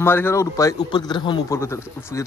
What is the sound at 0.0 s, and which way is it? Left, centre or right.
Speech, centre.